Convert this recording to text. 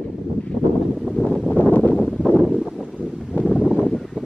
(no speech)